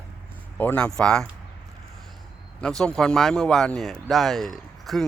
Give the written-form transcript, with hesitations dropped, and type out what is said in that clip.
โอ้น้ำฝา น้ำส้มควันไม้เมื่อวานเนี่ยได้ครึ่ง